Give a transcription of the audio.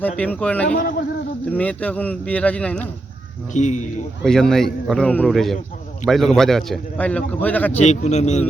প্রেম করে নাকি, তো মেয়ে তো এখন বিয়ে রাজি নাই না। কি? ওই জন্যই ঘটনার উপরে উঠেছে, বাড়ির লোক ভয় দেখাচ্ছে। বাড়ির লোককে ভয় দেখাচ্ছে। যে কোনো মেয়ের।